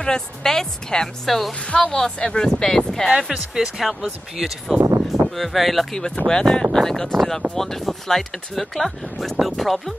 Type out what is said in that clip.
Everest Base Camp. So how was Everest Base Camp? Everest Base Camp was beautiful. We were very lucky with the weather and I got to do that wonderful flight into Lukla with no problem.